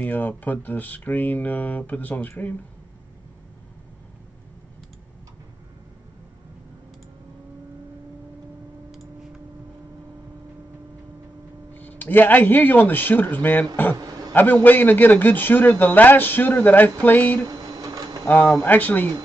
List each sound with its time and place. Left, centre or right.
0.0 s speech: left
11.7 s speech: left
13.9 s a sound: right
14.3 s speech: left
17.5 s a sound: right
18.2 s speech: left